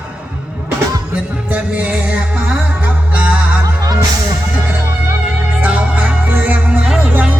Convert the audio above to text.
เห็นแต่แม่มากับหลาน สาวหางเครื่องมารัง